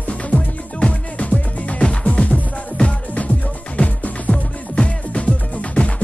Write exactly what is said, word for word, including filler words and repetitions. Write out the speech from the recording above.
And when you're doing it, wave your hands from side to side and move your feet, so this dance can look complete.